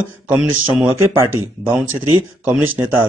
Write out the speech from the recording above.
Communist समूहकै party बाहुन Chhetri communist नेता।